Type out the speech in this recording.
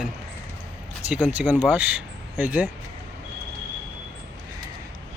চিকন চিকন বাঁশ, এই যে।